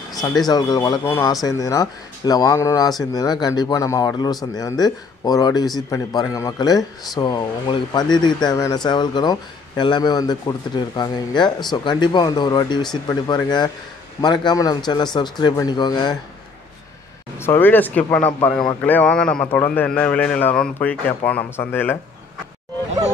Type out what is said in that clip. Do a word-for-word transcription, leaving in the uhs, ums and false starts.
சண்டை சேவல்கள் வளர்க்கணும்னு ஆசை இருந்ததுன்னா, இல்லை வாங்கணும்னு ஆசை இருந்ததுன்னா கண்டிப்பாக நம்ம வடலூர் சந்தையை வந்து ஒரு வாட்டி விசிட் பண்ணி பாருங்கள் மக்களே. ஸோ உங்களுக்கு பந்தயத்துக்கு தேவையான சேவல்களும் எல்லாமே வந்து கொடுத்துட்டு இருக்காங்க இங்கே. ஸோ கண்டிப்பாக வந்து ஒரு வாட்டி விசிட் பண்ணி பாருங்கள். மறக்காமல் நம்ம சேனலை சப்ஸ்கிரைப் பண்ணிக்கோங்க. So video skip பண்ணால் பாருங்கள் மக்களே. வாங்க நம்ம தொடர்ந்து என்ன விலை நிலவரம்னு போய் கேட்போம் நம்ம சந்தையில்.